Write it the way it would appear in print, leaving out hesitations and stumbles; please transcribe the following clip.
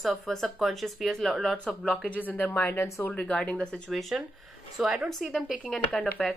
Of subconscious fears, lots of blockages in their mind and soul regarding the situation. So I don't see them taking any kind of action.